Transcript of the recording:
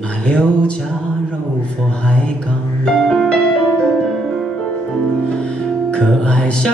马六甲柔佛海港，可爱。